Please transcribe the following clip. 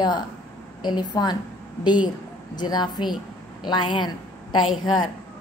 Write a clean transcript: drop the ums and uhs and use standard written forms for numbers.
Elephant, deer, giraffe, lion, tiger.